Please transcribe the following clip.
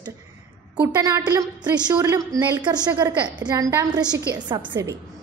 കുട്ടനാട്ടിലും തൃശൂരിലും നെൽകർഷകർക്ക് രണ്ടാം കൃഷിക്ക് സബ്സിഡി.